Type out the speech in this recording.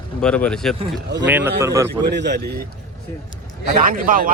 बरोबर आहे, शेतकरी मेहनत पण भरपूर आहे. झाली. आता आणखी भाव.